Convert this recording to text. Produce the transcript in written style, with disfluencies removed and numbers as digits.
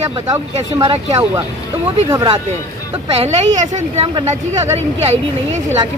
आप बताओ कि कैसे मरा, क्या हुआ, तो वो भी घबराते हैं। तो पहले ही ऐसा इंतजाम करना चाहिए कि अगर इनकी आईडी नहीं है, इस इलाके।